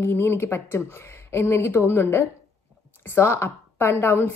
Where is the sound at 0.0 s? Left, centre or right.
Left.